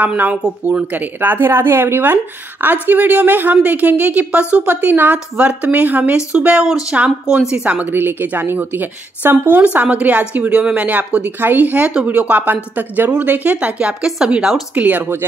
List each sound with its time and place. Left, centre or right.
0.0 s a woman's voice: right
4.6 s a woman's voice: right
6.1 s a woman's voice: centre
7.2 s speech: centre
7.9 s a woman's voice: right; by 14.6 s centre
14.8 s a woman's voice: right